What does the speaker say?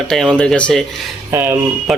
আমাদের কাছে।